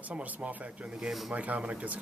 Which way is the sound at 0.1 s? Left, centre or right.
Right.